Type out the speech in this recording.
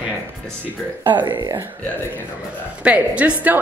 Can't, it's secret. Oh, yeah, yeah. Yeah, they can't know about that. Babe, just don't